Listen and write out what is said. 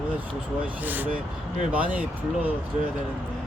응원해주시고 좋아해주시는 노래를 많이 불러드려야 되는데.